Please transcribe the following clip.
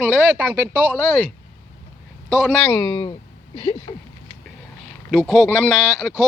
เลยตั้งเป็นโต๊ะเลย โต๊ะนั่ง ดูโคกน้ำนาโค